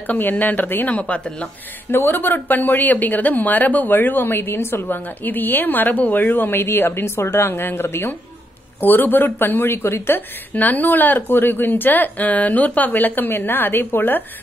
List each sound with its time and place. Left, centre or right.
0.0 s speech: left
0.8 s speech: left
1.9 s speech: left
4.8 s speech: left
10.5 s speech: left